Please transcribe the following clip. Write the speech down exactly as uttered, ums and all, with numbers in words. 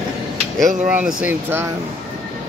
It was around the same time.